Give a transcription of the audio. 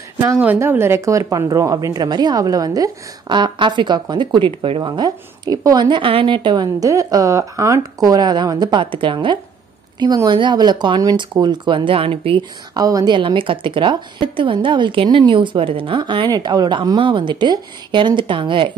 நாங்கள் வந்து அவளை ரெக்கவர் பண்ணுறோம் அப்படின்ற மாதிரி அவளை வந்து ஆஃப்ரிக்காவுக்கு வந்து கூட்டிகிட்டு போயிடுவாங்க. இப்போ வந்து ஆனட்டை வந்து ஆண்ட் கோரா தான் வந்து பார்த்துக்கிறாங்க. இவங்க வந்து அவளை கான்வென்ட் ஸ்கூலுக்கு வந்து அனுப்பி அவள் வந்து எல்லாமே கற்றுக்கிறா. அடுத்து வந்து அவளுக்கு என்ன நியூஸ் வருதுன்னா, ஆனட் அவளோட அம்மா வந்துட்டு இறந்துட்டாங்க.